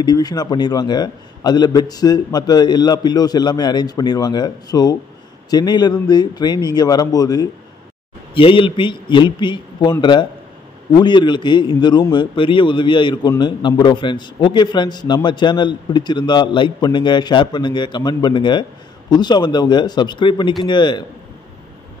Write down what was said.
டிவிஷனாக பண்ணிடுவாங்க. அதில் பெட்ஸு மற்ற எல்லா பில்லோஸ் எல்லாமே அரேஞ்ச் பண்ணிடுவாங்க. ஸோ சென்னையிலேருந்து ட்ரெயின் இங்கே வரும்போது ஏஎல்பி, எல்பி போன்ற ஊழியர்களுக்கு இந்த ரூமு பெரிய உதவியாக இருக்கும்னு நம்புகிறோம் friends. Okay friends, நம்ம சேனல் பிடிச்சிருந்தா லைக் பண்ணுங்கள், ஷேர் பண்ணுங்கள், கமெண்ட் பண்ணுங்கள். புதுசாக வந்தவங்க சப்ஸ்கிரைப் பண்ணிக்கோங்க.